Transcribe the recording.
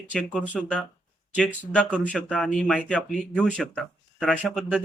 Check सुद्धा करू शकता आणि माहिती आपली घेऊ शकता. तर अशा पद्धतीने.